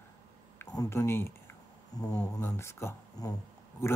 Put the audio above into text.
本当にもう何ですか、もう裏。